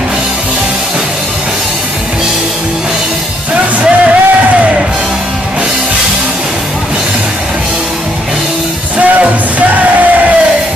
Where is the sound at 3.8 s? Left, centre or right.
Right.